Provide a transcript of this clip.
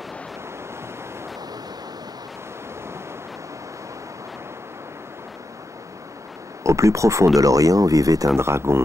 Au plus profond de l'Orient vivait un dragon